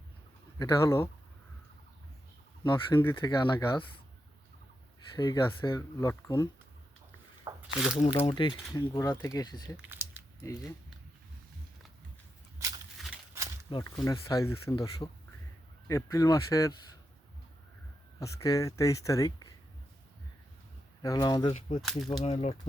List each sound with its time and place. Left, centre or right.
0.6 s speech: centre
2.6 s speech: centre
5.1 s speech: centre
7.5 s squish: centre
7.9 s speech: left
9.7 s a sound: centre
10.4 s speech: centre
13.0 s a sound: centre
13.7 s speech: centre
18.2 s speech: centre
21.0 s speech: centre
21.8 s speech: centre
22.2 s speech: left